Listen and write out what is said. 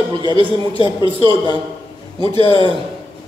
Porque a veces muchas personas, muchas